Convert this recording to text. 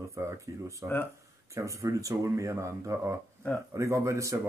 140 kilo, så kan man selvfølgelig tåle mere end andre, og det kan godt være, det ser.